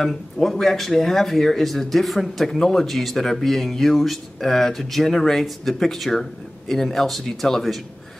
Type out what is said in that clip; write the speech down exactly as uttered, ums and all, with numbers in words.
Um, what we actually have here is the different technologies that are being used uh, to generate the picture in an L C D television.